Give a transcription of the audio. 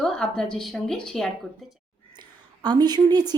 আপনাদের সঙ্গে শেয়ার করতে চাই। আমি শুনেছি।